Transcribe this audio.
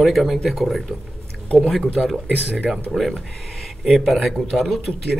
Teóricamente es correcto. ¿Cómo ejecutarlo? Ese es el gran problema. Para ejecutarlo tú tienes